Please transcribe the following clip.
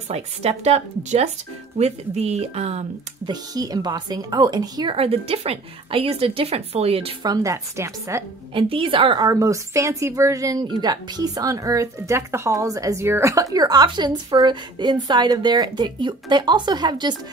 Like stepped up just with the heat embossing. Oh, and here are the different, I used a different foliage from that stamp set. And these are our most fancy version. You got Peace on Earth, Deck the Halls as your options for the inside of there. They also have just